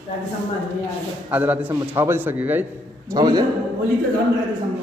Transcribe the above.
रातिसम्म हामी आज। आज रातिसम्म 6 बजिसक्यो है, 6 बजे। भोलि त झन् रातिसम्म।